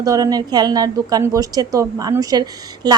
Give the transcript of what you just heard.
ধরনের খেলনার দোকান বসছে, তো মানুষের।